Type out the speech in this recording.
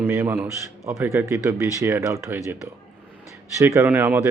মেয়ে মানুষ অপেক্ষাকৃত বেশি অ্যাডাল্ট হয়ে যেত। সে কারণে আমাদের।